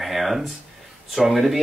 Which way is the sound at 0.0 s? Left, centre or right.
Centre.